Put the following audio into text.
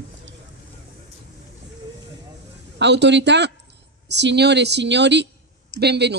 Autorità, signore e signori, benvenuti.